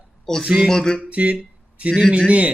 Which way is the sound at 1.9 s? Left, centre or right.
Centre.